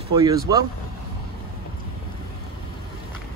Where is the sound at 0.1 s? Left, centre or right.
Centre.